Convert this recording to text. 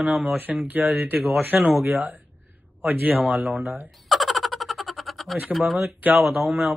नाम रोशन किया, ऋतिक रोशन हो गया है और ये हमारा लौंडा है। और इसके बारे में क्या बताऊं मैं।